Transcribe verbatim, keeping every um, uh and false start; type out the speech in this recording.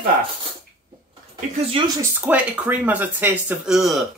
Because usually squirty cream has a taste of ugh.